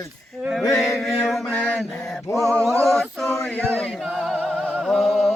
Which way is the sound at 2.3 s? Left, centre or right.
Left.